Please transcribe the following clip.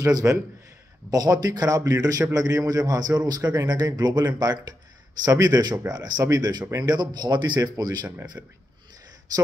As well. बहुत ही ख़राब leadership लग रही है मुझे वहाँ से, और उसका कहीं ना कहीं ग्लोबल इम्पैक्ट सभी देशों पे आ रहा है, सभी देशों पे। इंडिया तो बहुत ही सेफ पोजीशन में है फिर भी।